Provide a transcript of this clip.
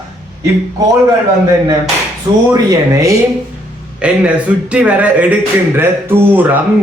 இக்கோள்கள் வந்து என்ன சூரியனை என்ன சுற்றி வர எடுக்கின்ற தூரம்.